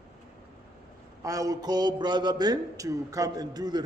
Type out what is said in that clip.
I will call Brother Ben to come and do the